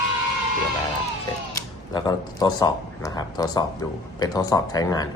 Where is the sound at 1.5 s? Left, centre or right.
Centre.